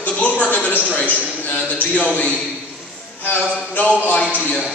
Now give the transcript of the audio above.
The Bloomberg administration and the DOE have no idea.